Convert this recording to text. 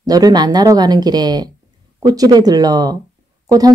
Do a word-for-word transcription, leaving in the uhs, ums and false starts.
너를 만나러 가는 길에 꽃집에 들러 꽃 한